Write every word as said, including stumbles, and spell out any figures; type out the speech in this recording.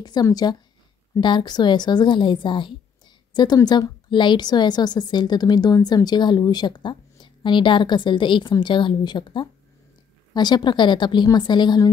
एक चमचा dark soya sauce घालायचा आहे. जर तुमचा light soya sauce असेल तर तुम्ही दोन चमचे घालवू शकता आणि डार्क असेल तर एक चमचा घालवू शकता. अशा प्रकारे आता आपले हे मसाले घालून.